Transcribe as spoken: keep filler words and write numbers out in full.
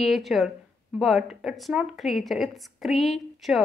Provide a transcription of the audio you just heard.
But it's not creature, it's creature.